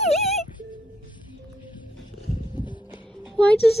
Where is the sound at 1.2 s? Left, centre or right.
Centre.